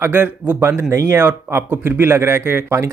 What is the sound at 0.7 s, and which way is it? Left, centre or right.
Speech, right.